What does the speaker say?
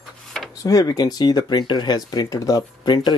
So here we can see the printer has printed the printer.